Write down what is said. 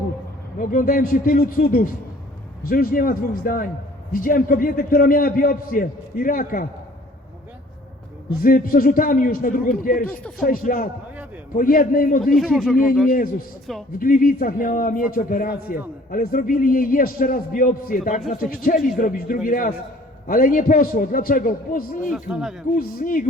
No oglądałem się tylu cudów, że już nie ma dwóch zdań. Widziałem kobietę, która miała biopsję i raka. Z przerzutami już na drugą pierś, 6 lat. Po jednej modlitwie w imieniu Jezus. W Gliwicach miała mieć operację, ale zrobili jej jeszcze raz biopsję, tak? Znaczy chcieli zrobić drugi raz, ale nie poszło. Dlaczego? Bo znikł, guz znikł.